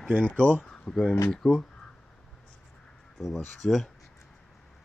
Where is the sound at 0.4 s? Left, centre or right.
Left.